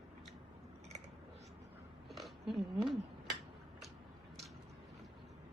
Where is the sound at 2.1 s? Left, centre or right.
Centre.